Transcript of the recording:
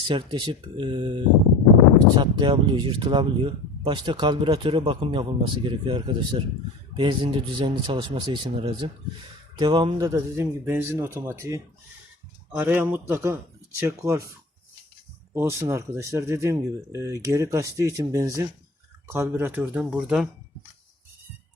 Sertleşip çatlayabiliyor, yırtılabiliyor. Başta karbüratöre bakım yapılması gerekiyor arkadaşlar. Benzinde düzenli çalışması için aracın. Devamında da dediğim gibi benzin otomatiği. Araya mutlaka check valve olsun arkadaşlar. Dediğim gibi geri kaçtığı için benzin karbüratörden buradan.